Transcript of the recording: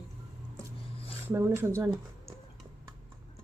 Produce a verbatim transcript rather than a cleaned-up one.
বেগুনটা সহ্য হয় না।